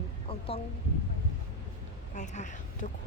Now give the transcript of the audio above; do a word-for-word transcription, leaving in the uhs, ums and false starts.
อองตอง ไปค่ะ ทุกคน